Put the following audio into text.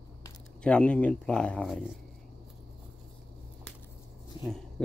ឆ្នាំនេះមានផ្លែហើយនេះ។